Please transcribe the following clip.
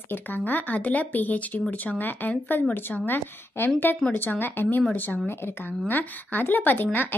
இருக்காங்க. அதில் பிஹெச்டி முடித்தவங்க, எம்ஃபில் முடித்தவங்க, எம்டெக் முடித்தவங்க, எம்ஏ முடித்தவங்கன்னு இருக்காங்க. அதில் பார்த்தீங்கன்னா.